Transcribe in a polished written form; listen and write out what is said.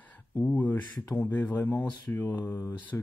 où je suis tombé vraiment sur ce